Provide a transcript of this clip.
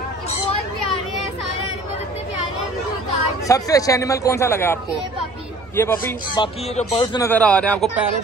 बहुत प्यारे हैं सारे एनिमल, इतने प्यारे हैं। सबसे अच्छा एनिमल कौन सा लगा आपको? ये पपी। ये पपी। बाकी ये जो बर्ड्स नजर आ रहे हैं आपको, पैरट।